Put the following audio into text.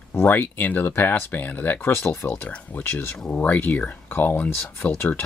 Right into the passband of that crystal filter, which is right here, Collins filter.